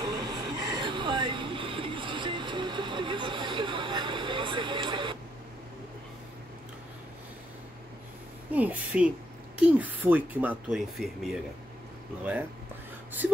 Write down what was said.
Ai, muito triste, gente, muito triste. Enfim, quem foi que matou a enfermeira? Não é? Se